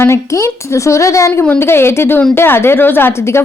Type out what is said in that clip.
మనకి సూర్యోదయానికి ముందుగా ఏ తిథి ఉంటే అదే రోజు ఆ తిథిగా.